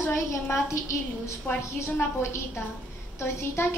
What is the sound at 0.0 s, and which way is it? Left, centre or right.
A woman's voice, left.